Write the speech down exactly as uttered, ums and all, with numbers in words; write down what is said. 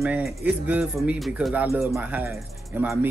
Man, it's good for me because I love my highs and my